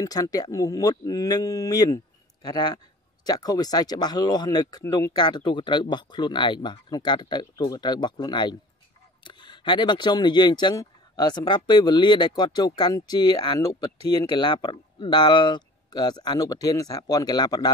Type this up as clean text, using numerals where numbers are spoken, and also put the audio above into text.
ឆន្ទៈមោះមុត និងមានគេថាចក្ខុវិស័យច្បាស់លាស់នៅក្នុងការទទួលខុសត្រូវរបស់ខ្លួនឯង បាទ ក្នុងការទទួលខុសត្រូវរបស់ខ្លួនឯង។ ហើយដែលបងខ្ញុំនិយាយអញ្ចឹង សម្រាប់ពេលវេលាដែលគាត់ចូលកាន់ជាអនុប្រធានកីឡាប្រដាល់ អនុប្រធានសហព័ន្ធកីឡាប្រដាល់។